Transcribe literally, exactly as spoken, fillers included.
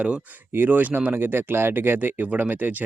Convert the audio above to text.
ఈ రోజున మనకైతే క్లారిటీగా అయితే ఇవ్వడం అయితే.